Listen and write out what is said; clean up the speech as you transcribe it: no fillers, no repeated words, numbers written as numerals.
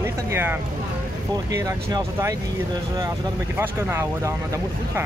Ligt het niet aan. Vorige keer had ik de snelste tijd hier, dus als we dat een beetje vast kunnen houden, dan moet het goed gaan.